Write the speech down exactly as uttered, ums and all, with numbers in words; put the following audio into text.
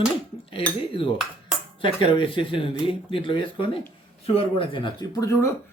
ఇది ఇదిగో చక్కెర వేసేసింది, దీంట్లో వేసుకొని షుగర్ కూడా తినచ్చు. ఇప్పుడు చూడు.